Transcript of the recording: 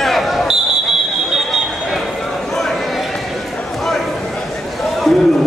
Blue.